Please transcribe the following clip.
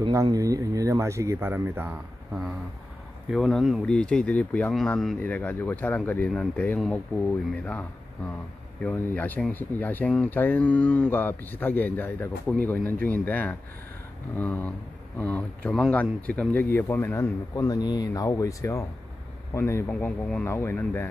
건강 유념하시기 바랍니다. 요거는 우리 저희들이 부양란 이래 가지고 자랑거리는 대형 목부입니다. 요는 야생 자연과 비슷하게 이제 이렇게 꾸미고 있는 중인데, 조만간 지금 여기에 보면은 꽃눈이 나오고 있어요. 꽃눈이 뽕뽕뽕뽕 나오고 있는데.